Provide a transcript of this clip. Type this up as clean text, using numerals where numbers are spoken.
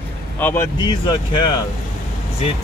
Aber dieser Kerl, seht